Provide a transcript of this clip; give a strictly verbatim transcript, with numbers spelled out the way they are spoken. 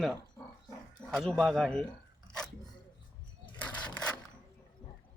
हा जो भाग आहे.